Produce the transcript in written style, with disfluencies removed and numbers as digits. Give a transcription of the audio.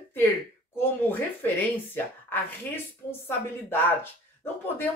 Ter como referência a responsabilidade. Não podemos